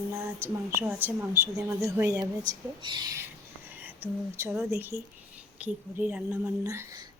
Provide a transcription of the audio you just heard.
মাংস আছে, মাংস দিয়ে আমাদের হয়ে যাবে আজকে। তো চলো দেখি কী করি রান্না বান্না।